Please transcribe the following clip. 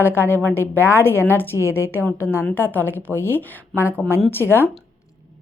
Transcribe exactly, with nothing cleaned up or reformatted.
కానివ్వండి, bad energy ఏదైతే ఉంటుందో అంతా తొలగిపోయి మనకు మంచిగా.